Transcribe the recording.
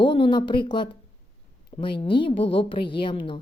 Наприклад. Мені було приємно.